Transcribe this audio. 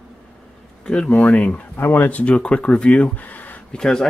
Good morning. I wanted to do a quick review because I